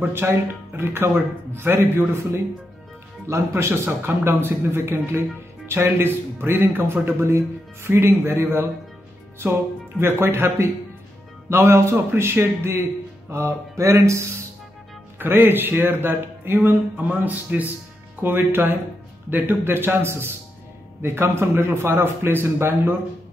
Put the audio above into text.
But child recovered very beautifully. Lung pressures have come down significantly. Child is breathing comfortably, feeding very well. So we are quite happy. Now I also appreciate the parents' courage here that even amongst this COVID time, they took their chances. They come from little far off place in Bangalore.